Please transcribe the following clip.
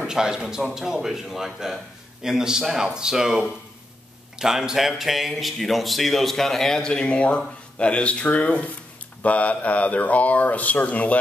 Advertisements on television like that in the South. So times have changed. You don't see those kind of ads anymore. That is true. But there are a certain level.